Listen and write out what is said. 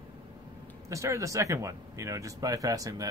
I started the second one, you know, just bypassing that.